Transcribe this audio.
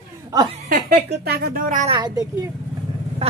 और कुत्ता को दौड़ा रहा है, देखिए।